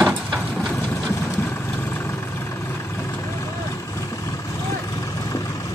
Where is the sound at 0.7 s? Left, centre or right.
Left.